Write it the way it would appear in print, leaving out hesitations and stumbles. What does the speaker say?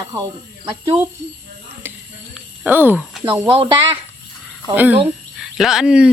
เขามาจูบ โอ้ น้องเว้าดาเขาลง แล้วอัน